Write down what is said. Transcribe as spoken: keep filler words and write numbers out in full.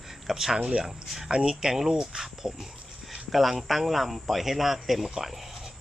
กับช้างเหลือง อันนี้แก๊งลูกครับผม กำลังตั้งลำปล่อยให้รากเต็มก่อน